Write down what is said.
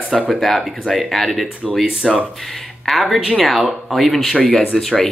Stuck with that because I added it to the lease. So averaging out, I'll even show you guys this right